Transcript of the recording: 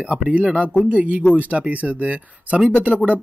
அப்படி இல்லைன்னா கொஞ்சம் ஈகோயிஸ்டாக பேசுறது. சமீபத்தில் கூட